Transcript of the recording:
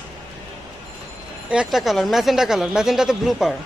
একটা colour magenta colour, ম্যাজেন্টাতে blue পাড়।